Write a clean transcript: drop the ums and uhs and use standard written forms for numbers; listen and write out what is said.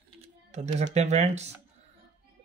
तो देख सकते हैं फ्रेंड्स।